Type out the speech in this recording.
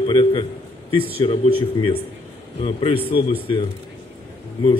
Порядка 1000 рабочих мест. Правительство области мы